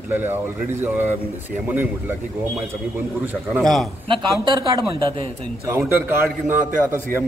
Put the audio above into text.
म्हटलेलें already सीएमानूय म्हटलां की Goa Miles आमी बंद करूं शकना. ना, कावंटर कार्ड म्हणटा ते थंयचो. कावंटर कार्ड की ना ते आतां सीएम.